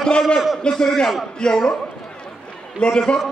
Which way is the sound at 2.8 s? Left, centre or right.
Centre.